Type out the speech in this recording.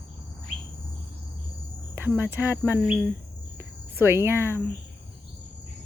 ธรรมชาติมัน สวยงาม